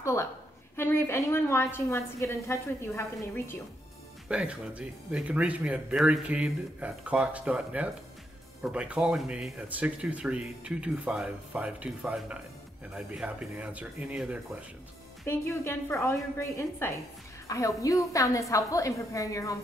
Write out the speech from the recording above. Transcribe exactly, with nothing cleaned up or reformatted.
Below. Henry, if anyone watching wants to get in touch with you, how can they reach you? Thanks, Lindsay. They can reach me at barricade at cox dot net or by calling me at six two three, two two five, five two five nine, and I'd be happy to answer any of their questions. Thank you again for all your great insights. I hope you found this helpful in preparing your home.